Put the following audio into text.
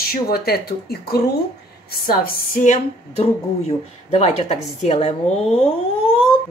Вот эту икру совсем другую. Давайте вот так сделаем. Оп.